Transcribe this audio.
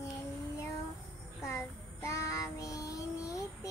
കർത്താവേ, നീ.